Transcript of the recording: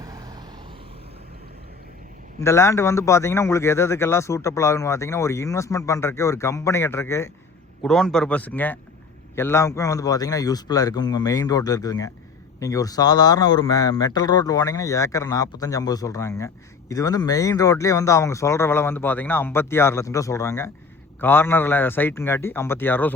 இந்த லேண்டு வந்து பார்த்தீங்கன்னா உங்களுக்கு எது எதுக்கெல்லாம் சூட்டபிள் ஆகும்னு பார்த்தீங்கன்னா, ஒரு இன்வெஸ்ட்மெண்ட் பண்ணுறதுக்கு, ஒரு கம்பெனி கட்டுறதுக்கு, குடோன் பர்பஸுங்க, எல்லாருக்குமே வந்து பார்த்தீங்கன்னா யூஸ்ஃபுல்லாக இருக்கும். உங்கள் மெயின் ரோட்டில் இருக்குதுங்க. நீங்கள் ஒரு சாதாரண ஒரு மெட்டல் ரோட்டில் போனீங்கன்னா ஏக்கர் 45-50 சொல்கிறாங்க. இது வந்து மெயின் ரோட்லேயே வந்து அவங்க சொல்கிற விலை வந்து பார்த்தீங்கன்னா 56 லட்சம் ரூபா சொல்கிறாங்க. கார்னரில் சைட்டுங்காட்டி 56 ரூபா.